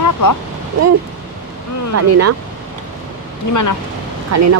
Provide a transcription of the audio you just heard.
Apa? Kak Nina. Gimana? Kak Nina.